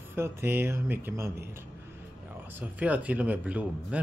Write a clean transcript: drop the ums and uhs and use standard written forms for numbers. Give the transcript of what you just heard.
Och te hur mycket man vill. Ja, så får jag till och med blommor.